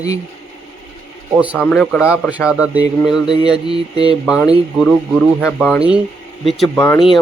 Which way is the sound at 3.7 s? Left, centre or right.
Right.